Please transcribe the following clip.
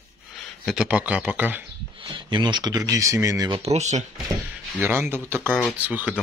Это пока. Немножко другие семейные вопросы. Веранда вот такая вот с выходом.